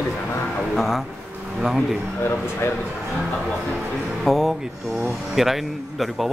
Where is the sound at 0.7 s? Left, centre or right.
Centre.